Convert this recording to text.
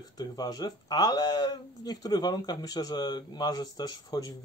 tych warzyw, ale w niektórych warunkach myślę, że marzec też wchodzi w